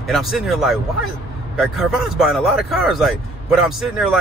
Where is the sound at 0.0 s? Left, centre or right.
Centre.